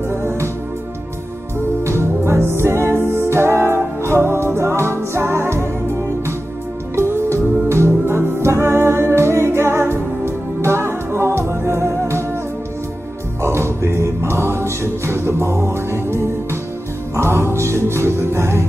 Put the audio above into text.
My sister, hold on tight. I finally got my orders. I'll be marching through the morning, marching through the night.